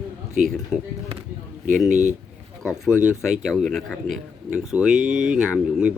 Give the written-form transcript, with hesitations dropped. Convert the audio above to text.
46 เหรียญนี้กรอบเฟืองยังใสเจ๋วอยู่นะครับเนี่ยยังสวยงามอยู่ไม่